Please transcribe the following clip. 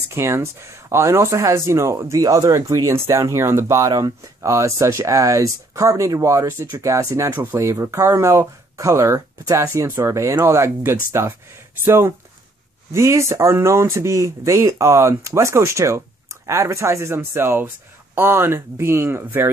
Cans, and also has, you know, the other ingredients down here on the bottom, such as carbonated water, citric acid, natural flavor, caramel color, potassium sorbate, and all that good stuff. So these are known to be, West Coast Chill advertises themselves on being very